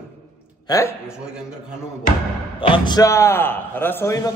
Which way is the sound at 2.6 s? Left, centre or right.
Centre.